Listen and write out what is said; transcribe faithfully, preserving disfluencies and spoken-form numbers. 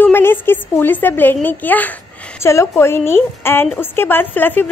मैंने इसकी स्पूली से ब्लेंड नहीं किया, चलो कोई नहीं। एंड उसके बाद फ्लफी।